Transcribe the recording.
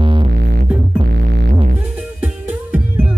(no speech)